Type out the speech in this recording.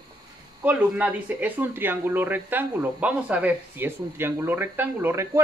Columna dice, es un triángulo rectángulo. Vamos a ver si es un triángulo rectángulo.